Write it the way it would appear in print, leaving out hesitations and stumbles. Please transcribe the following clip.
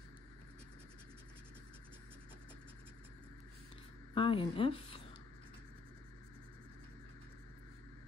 I and F.